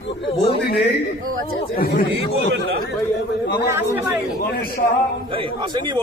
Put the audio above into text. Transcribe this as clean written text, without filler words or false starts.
বৌদি নেই। আমার বন্ধু গণেশ সাহা। আসেনি।